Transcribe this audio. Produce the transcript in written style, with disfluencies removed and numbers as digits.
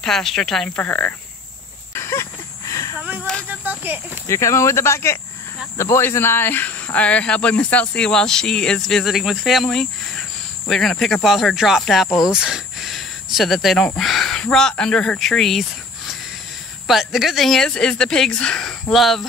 Pasture time for her. Coming with the bucket. You're coming with the bucket? Yeah. The boys and I are helping Miss Elsie while she is visiting with family. We're gonna pick up all her dropped apples so that they don't rot under her trees. But the good thing is the pigs love